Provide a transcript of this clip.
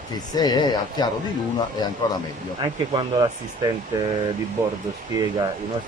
Che se è al chiaro di luna è ancora meglio. Anche quando l'assistente di bordo spiega i nostri